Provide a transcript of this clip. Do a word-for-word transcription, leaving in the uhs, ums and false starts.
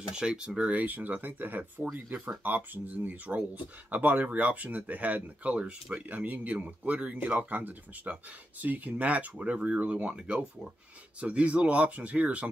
And shapes and variations. I think they had forty different options in these rolls. I bought every option that they had in the colors, but I mean, you can get them with glitter, you can get all kinds of different stuff. So you can match whatever you're really wanting to go for. So these little options here are something.